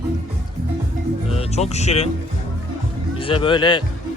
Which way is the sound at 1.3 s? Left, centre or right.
Centre.